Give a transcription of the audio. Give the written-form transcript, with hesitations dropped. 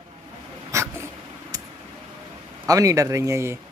अब नहीं डर रही हैं ये।